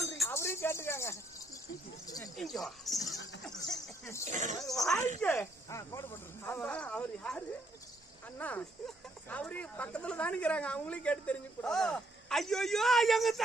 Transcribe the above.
அவரையும் கேட்டுக்காங்க. இங்க வா. வாங்க. அவர் யாரு? அண்ணா, அவரு பக்கத்துல தானே இருக்கிறாங்க, அவங்களையும் கேட்டு தெரிஞ்சுக்க கூடாது. ஐயோ, எங்க.